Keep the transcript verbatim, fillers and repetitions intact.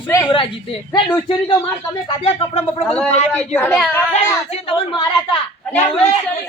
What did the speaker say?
દોરા જીતે. લે ડોશીની તો માર તમે કાઢ્યા કપડાં બપડા બધું ફાટી ગયું. અલે આ- લે ડોશીએ તમને માર્યા તા. અલે ડોશી.